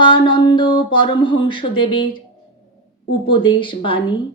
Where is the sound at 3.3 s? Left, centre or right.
Left.